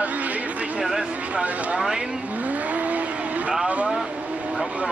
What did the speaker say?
Dreht sich, der Rest knallt rein. Aber kommen Sie.